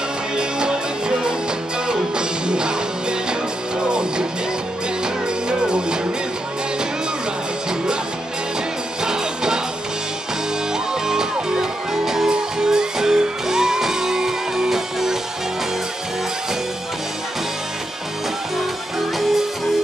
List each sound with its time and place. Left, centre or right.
0.4 s music: right
9.0 s music: right
11.5 s music: centre
18.6 s music: centre